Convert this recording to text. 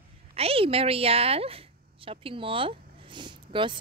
Ay, Marial Shopping Mall. Grocery.